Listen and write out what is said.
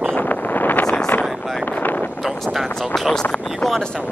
Me and say something like, don't stand so close to me. You gotta understand.